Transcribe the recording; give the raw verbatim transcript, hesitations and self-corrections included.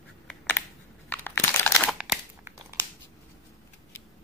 (no speech)